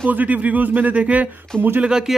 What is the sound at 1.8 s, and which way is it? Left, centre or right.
Speech, centre.